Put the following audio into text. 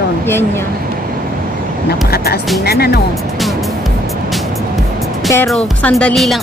Yan yan. Napakataas din ano. Pero sandali lang.